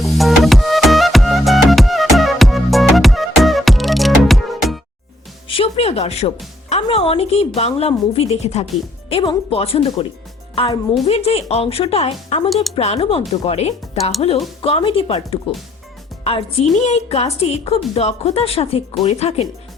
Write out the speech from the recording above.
সুপ্রিয় দর্শক, আমরা অনেকেই বাংলা মুভি দেখে থাকি এবং পছন্দ করি। আর মুভির যে অংশটায় আমাদের প্রাণবন্ত করে তা হলো কমেডি পার্টটুকু। আর যিনি এই কাজটি খুব দক্ষতার সাথে করে থাকেন।